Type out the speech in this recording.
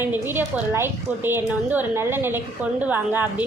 இந்த வீடியோக்கு ஒரு லைக் போட்டு என்னை வந்து ஒரு நல்ல நிலைக்கு கொண்டு வாங்க அப்படின்னு.